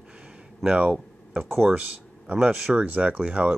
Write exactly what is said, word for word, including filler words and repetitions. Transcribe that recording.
Now, of course, I'm not sure exactly how it